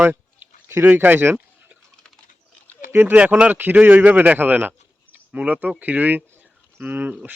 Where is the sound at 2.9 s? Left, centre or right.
Right.